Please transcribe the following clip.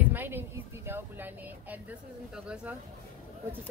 My name is Dineo Bulane and this is Ntokozo. What you